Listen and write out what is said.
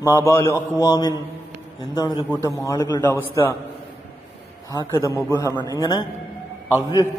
മാബാലു അഖ്വാമിൻ, എന്താണ് ഒരു കൂട്ടം ആളുകളുടെ അവസ്ഥ? ഹാക്കദ മുബ്ഹമൻ, ഇങ്ങനെ അവ്യക്ത.